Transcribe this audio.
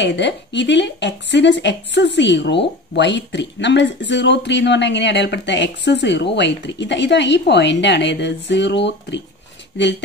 അതായത് ഇതിൽ എക്സിന് x 0 y 3. നമ്മൾ 0 3 എന്ന് പറഞ്ഞാൽ എങ്ങനെ അടയാളപ്പെടുത്തുക? X 0 y 3. ഇതാ ഈ പോയിന്റ് ആണ് ഇത് 0 3. ഇതിലത്തെ.